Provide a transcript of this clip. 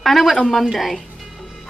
And I went on Monday.